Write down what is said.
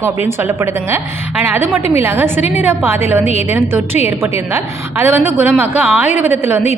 அப்படின்னு சொல்லப்படுதுங்க. ஆனால் அது மட்டும் இல்லாத சிறுநீரக பாதையில் வந்து ஏதேனும் தொற்று ஏற்பட்டிருந்தால் அதை வந்து குணமாக்க ஆயுர்வேதத்தில் வந்து.